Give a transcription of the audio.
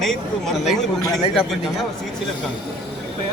அனைத்து மருத்துவர்களும் light off பண்ணிட்டீங்க. சிகிச்சையில் இருக்காங்க.